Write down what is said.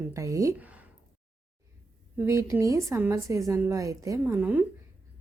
ఉంటాయి. వీటిని సమ్మర్ సీజన్లో అయితే మనం